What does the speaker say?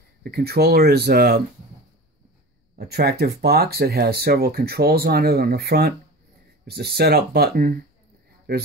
The controller is a attractive box. It has several controls on it. On the front, there's a setup button. There's